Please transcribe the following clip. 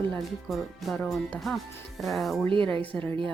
ಆಗಿ ಬರುವಂತಹ ಹುಳಿ ರೈಸ್ ರೆಡಿ.